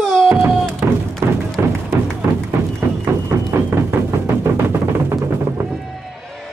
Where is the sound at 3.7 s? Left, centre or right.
Right.